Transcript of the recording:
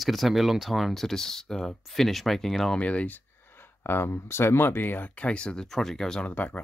It's going to take me a long time to just finish making an army of these. So it might be a case of the project goes on in the background.